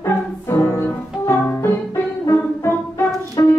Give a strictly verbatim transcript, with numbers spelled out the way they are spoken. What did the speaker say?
Танцюй, лапки під нам покажи.